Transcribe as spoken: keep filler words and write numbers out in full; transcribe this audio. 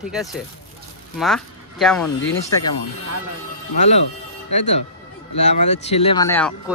ঠিক আছে মা, কেমন জিনিসটা কেমন? ভালো, তাই তো? তাহলে আমাদের ছেলে মানে।